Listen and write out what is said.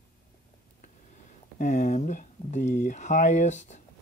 And the highest